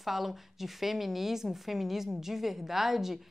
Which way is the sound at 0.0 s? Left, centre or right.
Centre.